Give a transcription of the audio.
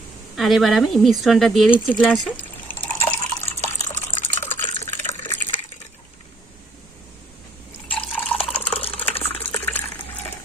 আর এবার আমি মিশ্রণটা দিয়ে দিচ্ছি গ্লাসে।